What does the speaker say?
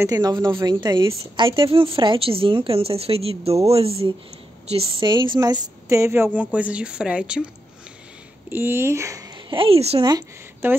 R$ 49,90 esse. Aí teve um fretezinho, que eu não sei se foi de 12, de 6, mas teve alguma coisa de frete. E é isso, né? Então.